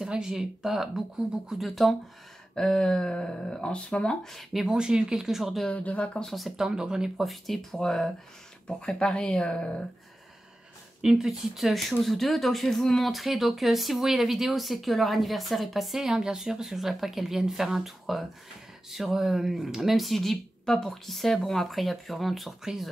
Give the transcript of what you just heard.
C'est vrai que j'ai pas beaucoup, beaucoup de temps en ce moment. Mais bon, j'ai eu quelques jours de vacances en septembre, donc j'en ai profité pour préparer une petite chose ou deux. Donc je vais vous montrer. Donc si vous voyez la vidéo, c'est que leur anniversaire est passé, hein, bien sûr, parce que je voudrais pas qu'elles viennent faire un tour sur... même si je dis pas pour qui c'est, bon, après il n'y a plus vraiment de surprise.